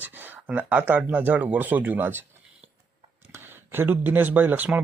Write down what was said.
છે અને આ તાડના ઝાડ વર્ષો જૂના છે. ખેડૂત દિનેશભાઈ લક્ષ્મણ.